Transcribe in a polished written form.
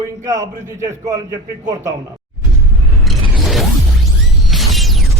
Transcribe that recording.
ఇంకా అభివృద్ధి చేసుకోవాలని చెప్పి కోరుతా ఉన్నాను.